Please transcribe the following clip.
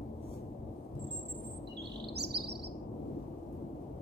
(no speech)